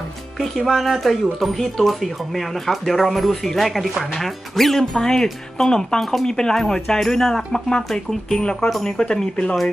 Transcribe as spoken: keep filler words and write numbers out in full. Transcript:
พี่คิดว่าน่าจะอยู่ตรงที่ตัวสีของแมวนะครับ เดี๋ยวเรามาดูสีแรกกันดีกว่านะฮะเฮ้ยลืมไป ตรงขนมปังเขามีเป็นลายหัวใจด้วยน่ารักมากๆเลยกุ้งกิ้งแล้วก็ตรงนี้ก็จะมีเป็นรอย